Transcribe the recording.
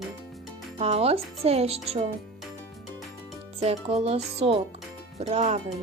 А ось це що? Це колосок. Правильно.